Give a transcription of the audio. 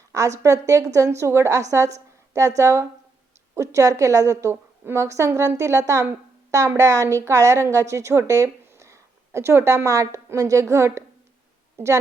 आज प्रत्येकजण सुगड असाच त्याचा उच्चार केला जातो. मग संक्रांतीला तांबड्या आणि काळ्या रंगाचे छोटा माठ म्हणजे घट.